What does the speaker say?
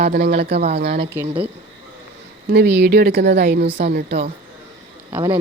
സാധനങ്ങളൊക്കെ വാങ്ങാനൊക്കെ ഉണ്ട്. ഇന്ന് വീഡിയോ എടുക്കുന്നത് ഐനൂസാണ് കേട്ടോ. അവൻ.